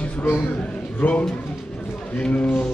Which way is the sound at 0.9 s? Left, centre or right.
Left.